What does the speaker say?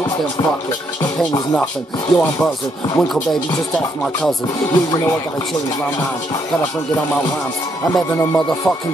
Then fuck it, the pain is nothing. Yo, I'm buzzing. Winkle baby, just ask my cousin. Yeah, you know I gotta change my mind. Gotta bring it on my rhymes. I'm having a motherfucking